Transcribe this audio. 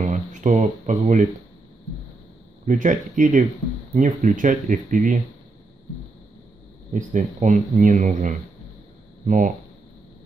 Что позволит включать или не включать FPV, если он не нужен. Но